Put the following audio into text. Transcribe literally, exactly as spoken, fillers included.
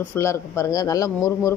ஃபுல்லாக இருக்குது பாருங்கள். நல்லா மொறு மொறு.